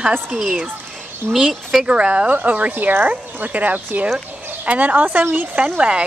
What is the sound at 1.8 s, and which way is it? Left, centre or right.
Speech, right.